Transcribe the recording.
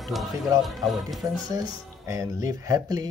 to figure out our differences and live happily